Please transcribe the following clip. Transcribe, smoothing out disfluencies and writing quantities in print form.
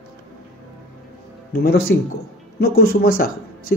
Número 5. No consumas ajo. Si